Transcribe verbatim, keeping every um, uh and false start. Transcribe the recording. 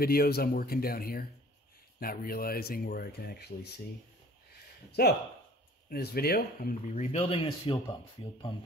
Videos I'm working down here, not realizing where I can actually see. So, in this video, I'm gonna be rebuilding this fuel pump. Fuel pump.